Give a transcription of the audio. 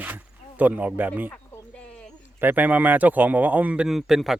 ต้นออกแบบนี้ ผักโขมแดง ไปไปมามาเจ้าของบอกว่าเอ้ามันเป็นผัก